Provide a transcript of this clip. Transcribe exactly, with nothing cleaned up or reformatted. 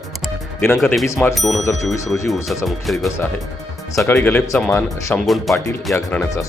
दिनांक तेवीस मार्च दोन हजार चोवीस रोजी उर्साचा मुख्य दिवस आहे. सकाळी गलेबचा मान शामगोंड पाटील या घराण्याचा.